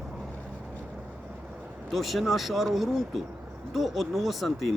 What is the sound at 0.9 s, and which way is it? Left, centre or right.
Vehicle, right.